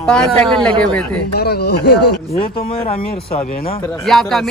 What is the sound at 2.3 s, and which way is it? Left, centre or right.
Speech, centre.